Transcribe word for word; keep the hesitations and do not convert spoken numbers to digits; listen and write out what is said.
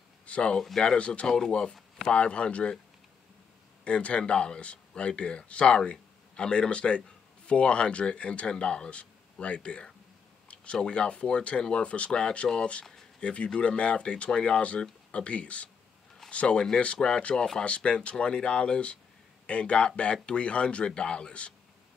So that is a total of five hundred and ten dollars right there. Sorry, I made a mistake. four hundred and ten dollars right there. So we got four ten worth of scratch offs. If you do the math, they twenty dollars a piece. So in this scratch off, I spent twenty dollars and got back three hundred dollars.